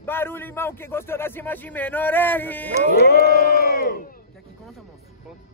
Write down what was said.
Barulho, irmão, quem gostou das rimas de Menor R? Quer que conta, monstro?